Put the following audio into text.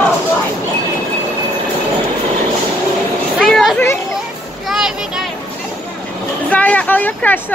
Seriously? Driving Zaya, oh, you crashed.